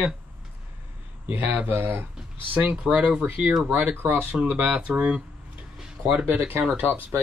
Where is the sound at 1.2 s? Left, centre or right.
Right.